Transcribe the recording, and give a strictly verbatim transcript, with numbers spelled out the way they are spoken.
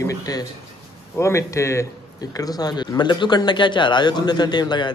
मिट्टे ओ मिट्टे इक्कर तो सांझ, मतलब तू करना क्या चाह रहा है जो तुमने इतना टाइम लगाया?